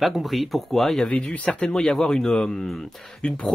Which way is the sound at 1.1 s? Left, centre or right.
Left.